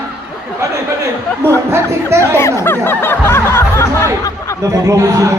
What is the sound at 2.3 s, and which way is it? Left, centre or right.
Music, left.